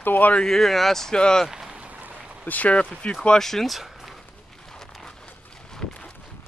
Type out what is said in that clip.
The water here and ask the sheriff a few questions.